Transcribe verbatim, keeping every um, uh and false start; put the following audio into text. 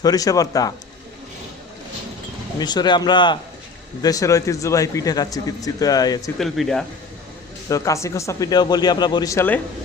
সরিষা ভর্তা। মিশরে আমরা দেশের ঐতিহ্যবাহী পিঠা খাচ্ছি, চিতল পিঠা। তো কাঁচি খোসা পিঠাও বলি আমরা বরিশালে।